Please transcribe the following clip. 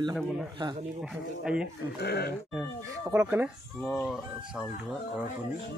Aiyé. Okolokkéné? Ngo Sauldua, Korokoni.